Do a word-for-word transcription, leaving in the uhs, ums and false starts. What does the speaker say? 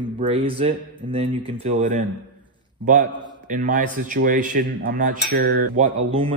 Braze it, and then you can fill it in. But in my situation, I'm not sure what aluminum